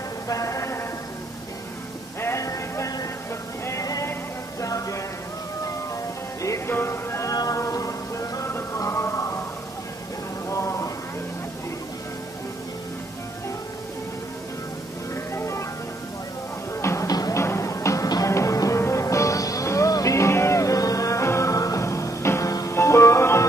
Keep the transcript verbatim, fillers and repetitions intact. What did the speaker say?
He goes down to the bar and wants to see.